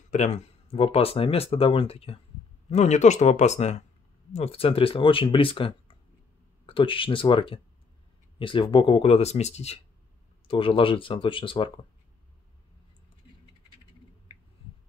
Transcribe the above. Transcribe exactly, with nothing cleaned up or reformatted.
Прям в опасное место довольно-таки. Ну, не то, что в опасное. Вот в центре, если очень близко к точечной сварке. Если в бок его куда-то сместить, то уже ложится на точечную сварку.